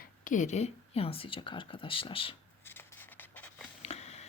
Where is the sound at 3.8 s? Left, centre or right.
Left.